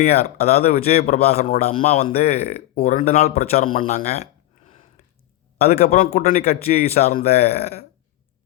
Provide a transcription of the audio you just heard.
அதாவது விஜய பிரபாகரனோட அம்மா வந்து ஒரு 2 நாள் பிரச்சாரம் பண்ணாங்க. அதுக்கப்புறம் கூட்டணி கட்சியை சார்ந்த